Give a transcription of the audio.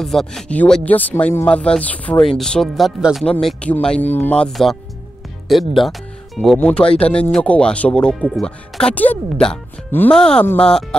You are just my mother's friend, so that does not make you my mother. Edda ng'omuntu ayita nennyoko waasobola okukukuba. Kati edda maama.